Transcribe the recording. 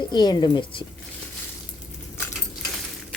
ఈ ఎండుమిర్చి.